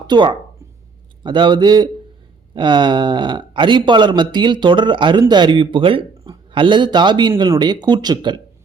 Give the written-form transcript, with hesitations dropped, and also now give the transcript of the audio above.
அதாவது அறிவிப்பாளர் மத்தியில் தொடர் அருந்த அறிவிப்புகள் அல்லது தாபீன்களுடைய கூற்றுக்கள்.